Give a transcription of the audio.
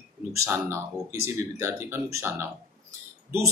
नुकसान ना हो, किसी भी विद्यार्थी का नुकसान ना हो।